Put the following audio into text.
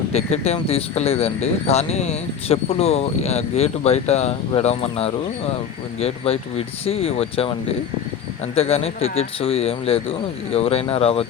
Ticket ఏం తీసుకోలేదండి, కానీ చెప్పులు గేటు బయట విడవమన్నారు. గేటు బయట విడిచి వచ్చామండి. అంతేగాని టికెట్స్ ఏం లేదు, ఎవరైనా రావచ్చు.